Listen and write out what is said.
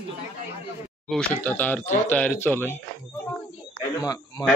बघू शकता आता आरती तयारी चालू आहे.